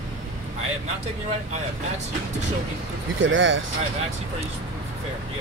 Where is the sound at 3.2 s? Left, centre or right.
Right.